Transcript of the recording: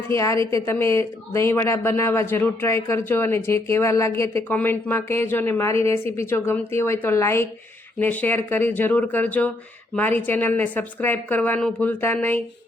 આ રીતે તમે દહીંવડા બનાવવા જરૂર ટ્રાય કરજો અને જે કેવા લાગે તે કોમેન્ટમાં કહેજો અને મારી રેસીપી જો ગમતી હોય તો લાઈક ને શેર કરી જરૂર કરજો. મારી ચેનલને સબસ્ક્રાઈબ કરવાનું ભૂલતા નહીં.